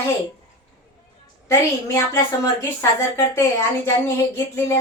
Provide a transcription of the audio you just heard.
आहे. तरी मी आपल्या समोर गीत सादर करते आणि ज्यांनी हे गीत लिहिलेलं.